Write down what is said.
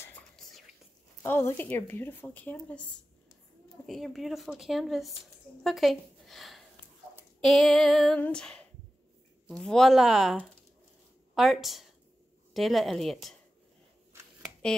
Oh, look at your beautiful canvas. Look at your beautiful canvas. Okay. And voila. Art de la Elliott.